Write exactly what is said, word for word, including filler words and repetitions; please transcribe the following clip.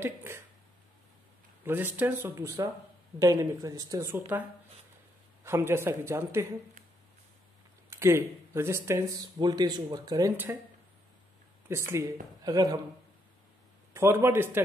Resistance और दूसरा dynamic resistance होता है। हम जैसा कि जानते हैं कि resistance voltage over current है, इसलिए अगर हम फॉरवर्ड।